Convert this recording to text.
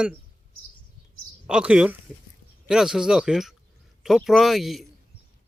Akıyor. Biraz hızlı akıyor. Toprağa.